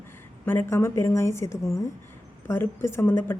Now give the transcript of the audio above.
மறக்காமல் பெருங்காயம் சேர்த்துக்கோங்க. பருப்பு சம்மந்தப்பட்ட.